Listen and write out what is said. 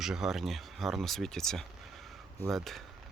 Дуже гарні, гарно світяться LED.